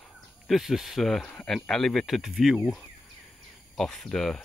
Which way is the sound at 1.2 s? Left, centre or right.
Centre.